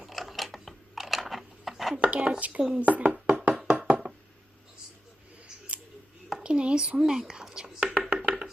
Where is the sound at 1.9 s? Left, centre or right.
Right.